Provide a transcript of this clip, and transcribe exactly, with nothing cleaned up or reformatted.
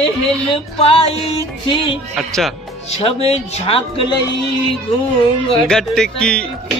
हिल पाई थी। अच्छा। छबे झांक लई घूंघट गट की।